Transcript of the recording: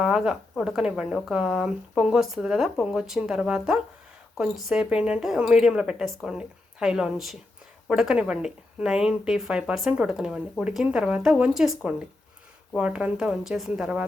బాగా ఉడకనివ్వండి. ఒక పొంగు వస్తుంది కదా, పొంగు వచ్చిన తర్వాత కొంచెంసేపు ఏంటంటే మీడియంలో పెట్టేసుకోండి, హైలో నుంచి ఉడకనివ్వండి. 95% ఉడకనివ్వండి. ఉడికిన తర్వాత వంచేసుకోండి. వాటర్ అంతా వంచేసిన తర్వాత.